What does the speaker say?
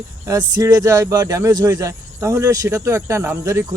ছিঁড়ে যায় বা ড্যামেজ হয়ে যায়, তাহলে সেটা তো একটা নামজারি।